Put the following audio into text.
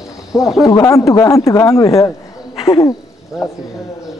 Tugan, tugan, tugan, güey.